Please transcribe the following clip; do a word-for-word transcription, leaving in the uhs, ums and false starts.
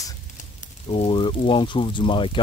Où, où on trouve du marécage.